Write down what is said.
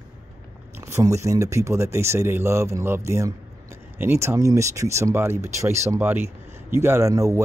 From within the people that they say they love and love them. Anytime you mistreat somebody, betray somebody, you got to know what.